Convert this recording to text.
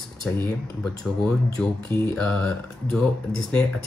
चाहिए बच्चों को, जो कि जो जिसने अच्छे।